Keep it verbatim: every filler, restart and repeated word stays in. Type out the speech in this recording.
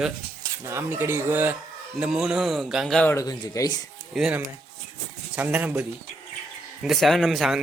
Nominee கடி, இந்த மூணும் கங்காவோட குஞ்சு கைஸ். இது நம்ம சந்தனபதி. இந்த செவன் நம்ம.